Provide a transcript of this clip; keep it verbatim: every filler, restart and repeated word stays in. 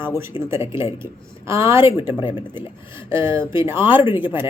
ആഘോഷിക്കുന്ന തിരക്കിലായിരിക്കും. ആരെയും കുറ്റം പറയാൻ പറ്റത്തില്ല. പിന്നെ ആരോടും എനിക്ക് പരാ.